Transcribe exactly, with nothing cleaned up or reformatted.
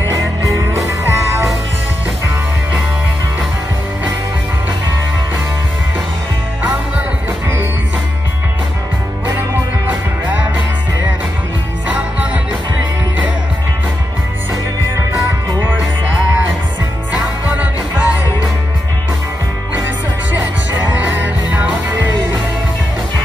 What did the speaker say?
New couch. I'm gonna feel peace when I'm holding my Ferrari seven piece. I'm gonna be free, yeah. Sitting in my courtside seats. I'm gonna be flying with the sunshine shining on me.